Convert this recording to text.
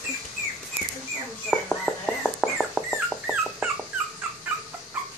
The sun shining on there.